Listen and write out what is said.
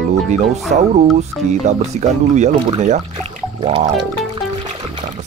Telur dinosaurus. Kita bersihkan dulu ya lumpurnya ya. Wow. Kita